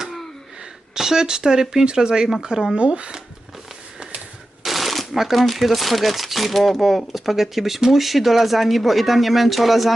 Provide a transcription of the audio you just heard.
3, 4, 5 rodzajów makaronów. Makaron się do spaghetti, bo spaghetti być musi, do lasagne, bo Ida mnie męczy o lasagne.